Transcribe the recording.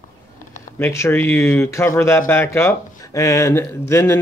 Make sure you cover that back up. And then the